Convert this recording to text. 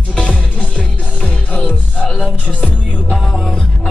I love just who you are.